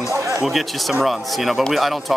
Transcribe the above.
We'll get you some runs, you know, but I don't talk.